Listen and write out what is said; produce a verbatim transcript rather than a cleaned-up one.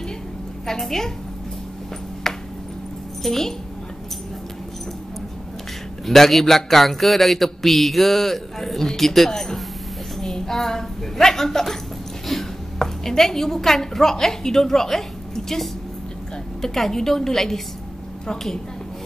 Tangan dia macam ni. Dari belakang ke, dari tepi ke, kita Kat sini. Uh, right on top lah. And then you bukan rock eh, you don't rock eh. You just Tekan. Tekan. You don't do like this. Rocking.